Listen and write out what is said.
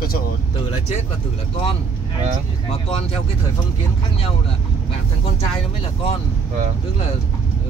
Tử là chết và tử là con. Mà con theo cái thời phong kiến khác nhau là thằng con trai nó mới là con. Tức là.